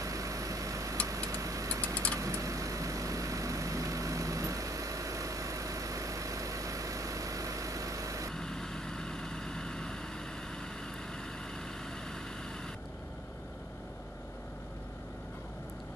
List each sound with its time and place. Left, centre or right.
0.0 s a sound: right
1.0 s vehicle: right
8.4 s vehicle: centre